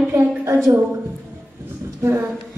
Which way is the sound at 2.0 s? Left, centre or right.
Right.